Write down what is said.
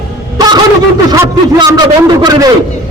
তখনই কিন্তু সবকিছু আমরা বন্ধ করে দেই।